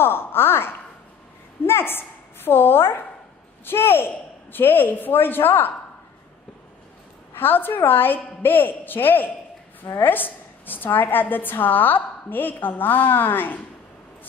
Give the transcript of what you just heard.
I. Next, for J. J for jog. How to write big J. First, start at the top, make a line.